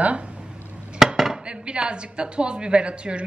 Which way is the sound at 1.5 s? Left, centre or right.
Right.